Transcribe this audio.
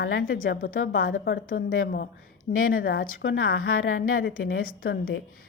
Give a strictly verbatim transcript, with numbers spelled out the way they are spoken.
అలాంటి జబ్బుతో బాధపడుతుందేమో. నేను దాచుకున్న ఆహారాన్ని అది తినేస్తుంది.